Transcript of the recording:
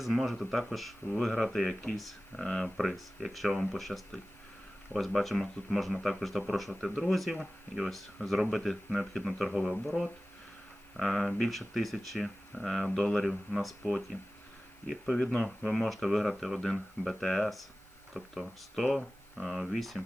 Зможете також виграти якийсь приз, якщо вам пощастить. Ось бачимо, тут можна також запрошувати друзів і ось зробити необхідний торговий оборот більше 1000 доларів на споті. І відповідно ви можете виграти один BTS, тобто 108.